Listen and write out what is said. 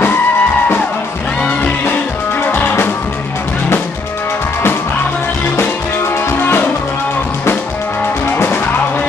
I can't believe you're everything I need. Mama, you can do no wrong.